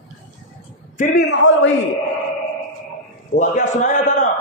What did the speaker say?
फिर भी माहौल वही है। वो क्या सुनाया था ना।